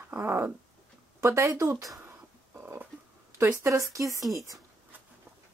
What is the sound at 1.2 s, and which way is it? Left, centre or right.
Speech, right.